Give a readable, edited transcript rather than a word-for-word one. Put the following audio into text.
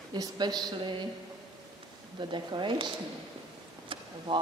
Especially the decoration.